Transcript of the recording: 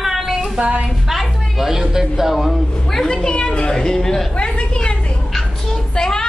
Mommy. Bye. Bye, sweetie. Why you take that one? Where's the candy? Aquí, mira. Where's the candy? Say hi.